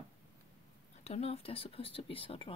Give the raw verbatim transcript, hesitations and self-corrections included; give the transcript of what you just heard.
I don't know if they're supposed to be so dry.